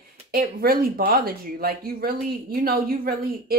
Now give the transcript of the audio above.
It really bothered you. Like, you really, you know, you really,